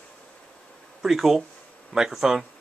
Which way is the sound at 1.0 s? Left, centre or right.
Centre.